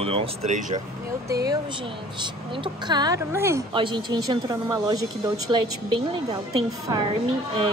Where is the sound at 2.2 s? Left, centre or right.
Centre.